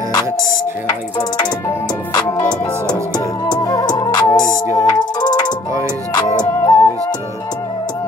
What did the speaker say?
Like it's everything. No motherfucking love. It's always good. Always good. Always good. Always good.